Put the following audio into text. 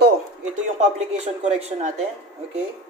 Ito yung publication correction natin. Okay?